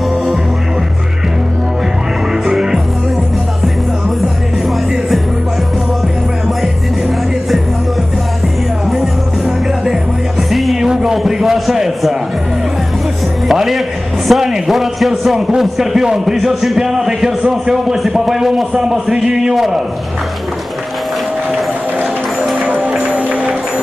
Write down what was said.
Синий угол приглашается Олег Сальник, город Херсон, клуб «Скорпион», призер чемпионата Херсонской области по боевому самбо среди юниоров.